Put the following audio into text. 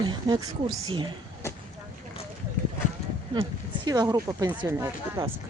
На екскурсії. Ціла група пенсіонерів, будь ласка.